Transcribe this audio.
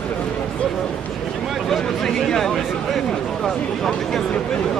Це геніально.